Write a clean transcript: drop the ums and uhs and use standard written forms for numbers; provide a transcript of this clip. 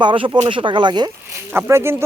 1200-1500 টাকা লাগে। আপনারা কিন্তু।